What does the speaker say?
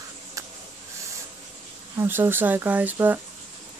I'm so sorry guys, but.